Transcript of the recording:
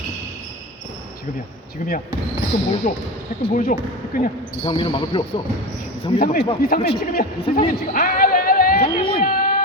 지금이야, 지금이야. 태근 보여줘, 태근 보여줘, 태근이야. 이상민은 막을 필요 없어. 이상민, 이상민 지금이야. 이상민 지금. 아, 왜, 이상민!